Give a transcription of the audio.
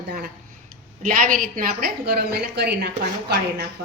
દાણા. એટલે આવી રીતના આપણે ગરમ એને કરી નાખવાનું, ઉકાળી નાખવાનું.